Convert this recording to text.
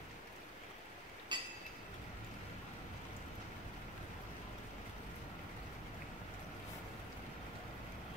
(no speech)